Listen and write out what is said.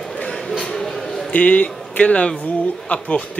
Et quel avez-vous apporté?